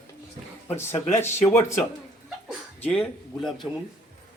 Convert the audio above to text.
पण सगळ्यात शेवटचं जे गुलाबजामुन.